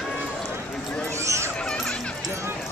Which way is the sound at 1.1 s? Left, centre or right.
Right.